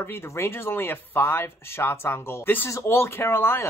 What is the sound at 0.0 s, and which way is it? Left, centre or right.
Speech, left.